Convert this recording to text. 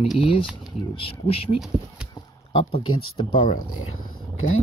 The ears, he would squish me up against the burrow there. Okay.